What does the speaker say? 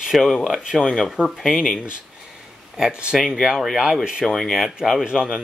showing of her paintings at the same gallery I was showing at. I was on the